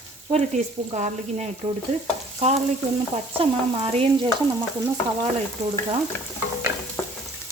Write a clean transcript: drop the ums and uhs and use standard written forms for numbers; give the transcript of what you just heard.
1 teaspoon garlic ഞാൻ ഇട്ട് കൊടുത്ത് ഗാർലിക് ഒന്ന് പച്ച മണം മാറിയതിന് ശേഷം നമുക്കൊന്ന് സവാള ഇട്ട് കൊടുക്കാം.